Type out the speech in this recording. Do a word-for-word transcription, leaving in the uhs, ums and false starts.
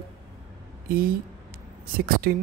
E sixteen.